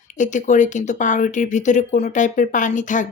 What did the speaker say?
এতে করে কিন্তু পাউরুটির ভিতরে কোনো টাইপের পানি থাকবে।